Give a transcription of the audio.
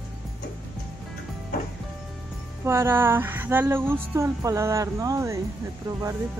Para darle gusto al paladar, ¿no? De probar diferentes.